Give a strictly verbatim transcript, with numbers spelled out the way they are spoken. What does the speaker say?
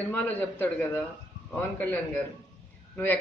సినిమాలో చెప్తాడు కదా పవన్ కళ్యాణ్ గారు, నువ్వు.